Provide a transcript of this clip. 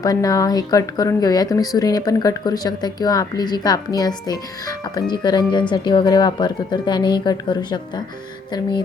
आपण हे कट करून घेऊया. तुम्ही सुरीने पण कट करू शकता किंवा आपली जी कापणी असते, आपण जी करंज्यांसाठी वगैरे वापरतो, तर त्यानेही कट करू शकता. तर मी